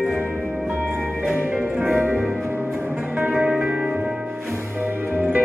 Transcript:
(no speech)